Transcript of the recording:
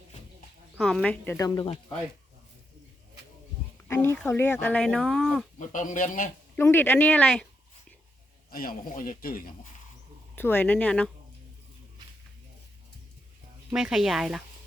หอมไหม เดี๋ยวดมดูก่อน ไป อันนี้เขาเรียกอะไรเนาะ ไม่ไปโรงเรียนไง ลุงดิดอันนี้อะไร ไอ้อย่างว่าไอ้จื้ออย่าง สวยนะเนี่ยเนาะ ไม่ขยายล่ะ